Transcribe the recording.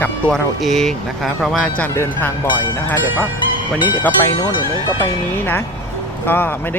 กับตัวเราเองนะคะ เพราะว่าอาจารย์เดินทางบ่อยนะคะ เดี๋ยวก็วันนี้เดี๋ยวก็ไปโน่นเดี๋ยวนู้นก็ไปนี้นะ ก็ไม่ได้